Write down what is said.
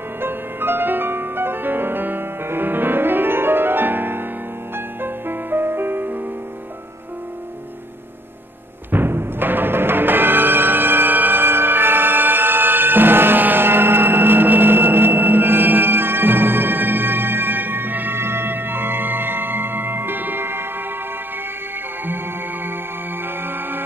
(no speech)